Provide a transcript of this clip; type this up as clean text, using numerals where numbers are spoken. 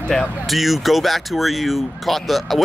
Out. Do you go back to where you caught the?